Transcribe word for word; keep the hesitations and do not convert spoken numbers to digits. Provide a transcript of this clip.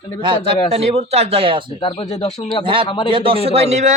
হ্যাঁ, চারটা নিপুল চার জায়গায় আছে। তারপর যে দর্শক নিয়ে আপনার খামারে হ্যাঁ, যে দর্শক ভাই নিবে।